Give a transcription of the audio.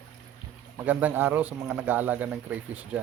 Magandang araw sa mga nag-aalaga ng crayfish dyan.